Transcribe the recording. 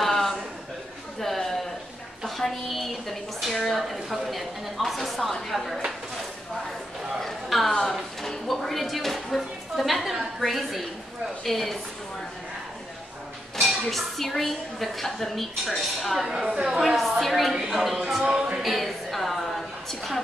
The honey, the maple syrup, and the coconut, and then also salt and pepper. What we're going to do is, with the method of braising, is you're searing the meat first. The point of searing a meat is to kind of